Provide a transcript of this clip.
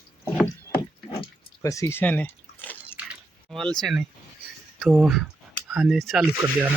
પછી છે ને વાલ છે ને, તો આને ચાલુ કરી દેવાનો.